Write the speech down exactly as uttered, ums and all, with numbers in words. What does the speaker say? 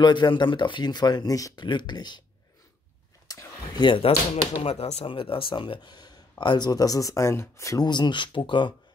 Leute werden damit auf jeden Fall nicht glücklich. Hier, das haben wir schon mal, das haben wir, das haben wir. Also, das ist ein Flusenspucker.